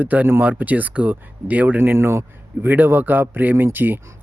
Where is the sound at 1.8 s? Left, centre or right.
Right.